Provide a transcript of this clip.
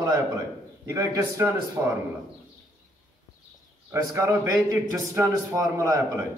ایپلاے۔ یہِ گٔے ڈِسٹنس فارمولا۔ أسۍ کرو بیٚیہِ تہِ distance formula apply.